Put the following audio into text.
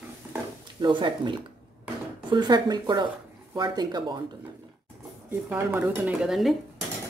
Low fat milk, full fat milk కూడా వాడితే ఇంకా బాగుంటుందండి. ఈ పాలు మరుగుతున్నాయి కదండి.